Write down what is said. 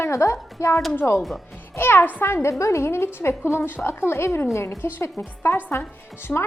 Da yardımcı oldu. Eğer sen de böyle yenilikçi ve kullanışlı akıllı ev ürünlerini keşfetmek istersen.